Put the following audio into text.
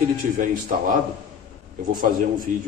Ele tiver instalado, eu vou fazer um vídeo.